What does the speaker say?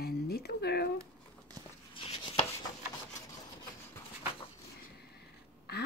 And little girl.